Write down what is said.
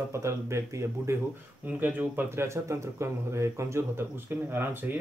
पतला व्यक्ति या बूढ़े हो, उनका जो प्रतिरक्षा तंत्र कमजोर होता है उसके में आराम से ये।